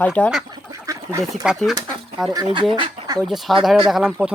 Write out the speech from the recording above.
Fighter দেশি পাতি। আর এই যে ওই যে সাদা ধাড়িটা দেখালাম প্রথম।